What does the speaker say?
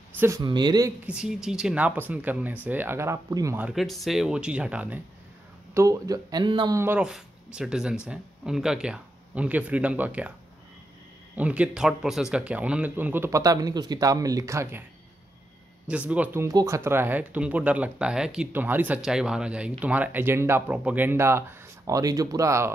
सिर्फ मेरे किसी चीज़ के नापसंद करने से अगर आप पूरी मार्केट से वो चीज़ हटा दें तो जो N number of citizens हैं उनका क्या, उनके फ्रीडम का क्या, उनके थॉट प्रोसेस का क्या? उन्होंने तो, उनको तो पता भी नहीं कि उस किताब में लिखा क्या है। जस्ट because तुमको खतरा है, तुमको डर लगता है कि तुम्हारी सच्चाई बाहर आ जाएगी, तुम्हारा एजेंडा, प्रोपेगेंडा और ये जो पूरा।